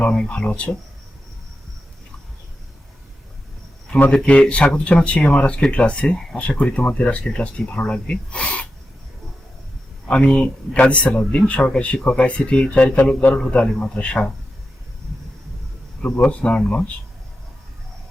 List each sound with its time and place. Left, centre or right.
0.3 s speech: centre
4.1 s speech: centre
10.1 s speech: left
16.2 s speech: centre